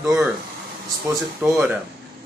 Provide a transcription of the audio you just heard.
Expositora.